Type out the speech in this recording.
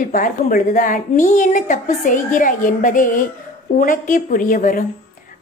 பார்க்கும் பொழுதுதான் நீ என்ன தப்பு செய்கிறாய் என்பதே உனக்கே புரிய வரும்.